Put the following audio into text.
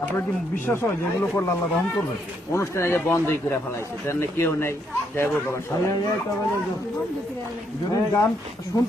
আপনার কি বিশ্বাস হয় যে এগুলো করলে আল্লাহ গ্রহণ করবে? অনুষ্ঠানে যে বন্ধই করে ফেলাইছে, তেমনি কেউ নেই, যাইব বাবা সবাই। যদি গান শুনতে।